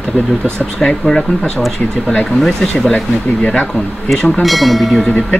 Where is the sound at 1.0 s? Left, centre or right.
Centre.